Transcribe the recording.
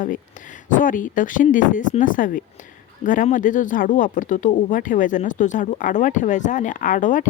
Sorry, दक्षिण दिशेस नसावे. घरामध्ये जो झाडू वापरतो तो उभा ठेवायचा नसतो, झाडू आडवा ठेवायचा आणि आडवा.